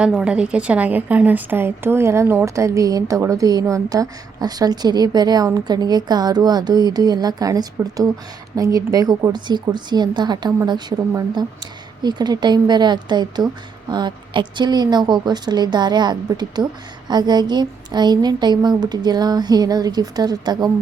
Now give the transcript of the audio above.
ನೋಡೋದಕ್ಕೆ ಚೆನ್ನಾಗೇ ಕಾಣಿಸ್ತಾ ಇತ್ತು. ಎಲ್ಲ ನೋಡ್ತಾ ಇದ್ವಿ ಏನು ತಗೊಳ್ಳೋದು ಏನು ಅಂತ. ಅಷ್ಟರಲ್ಲಿ ಚೆರಿ ಬೇರೆ ಅವನ ಕಣ್ಣಿಗೆ ಕಾರು ಅದು ಇದು ಎಲ್ಲ ಕಾಣಿಸ್ಬಿಡ್ತು. ನಂಗೆ ಇದು ಬೇಕು ಕೊಡಿಸಿ ಕೊಡಿಸಿ ಅಂತ ಹಠ ಮಾಡೋಕ್ಕೆ ಶುರು ಮಾಡ್ದ. ಈ ಕಡೆ ಟೈಮ್ ಬೇರೆ ಆಗ್ತಾಯಿತ್ತು. ಆ್ಯಕ್ಚುಲಿ ನಾವು ಹೋಗೋಷ್ಟರಲ್ಲಿ ಧಾರೆ ಆಗಿಬಿಟ್ಟಿತ್ತು. ಹಾಗಾಗಿ ಇನ್ನೇನು ಟೈಮ್ ಆಗಿಬಿಟ್ಟಿದೆಯಲ್ಲ, ಏನಾದರೂ ಗಿಫ್ಟಾದ್ರು.